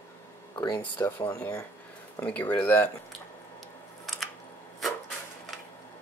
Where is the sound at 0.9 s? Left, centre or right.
Left.